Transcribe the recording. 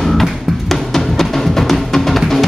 (no speech)